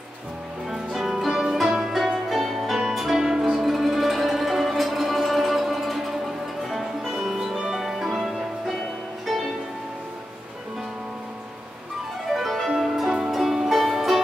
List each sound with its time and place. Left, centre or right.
0.7 s music: centre
3.0 s music: centre
12.3 s music: centre